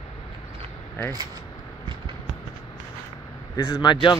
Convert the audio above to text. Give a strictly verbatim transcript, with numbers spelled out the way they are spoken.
Hey, this is my jungle.